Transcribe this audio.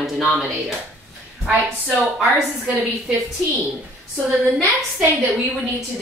Denominator. All right, so ours is going to be 15. So then the next thing that we would need to